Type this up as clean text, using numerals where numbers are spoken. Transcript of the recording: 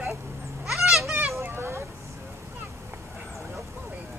Silly bird.